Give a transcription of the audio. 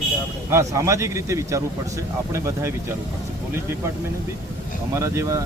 હા, સામાજિક રીતે વિચારવું પડશે, આપણે બધાએ વિચારવું પડશે. પોલીસ ડિપાર્ટમેન્ટે બી, અમારા જેવા.